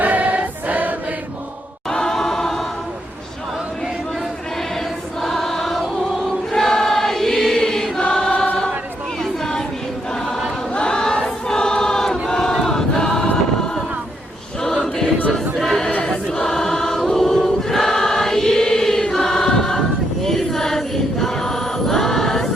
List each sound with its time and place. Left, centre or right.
0.0 s choir: right
1.9 s choir: centre
5.2 s choir: centre
9.4 s a sound: centre
10.8 s choir: centre
13.3 s a sound: centre
14.6 s choir: centre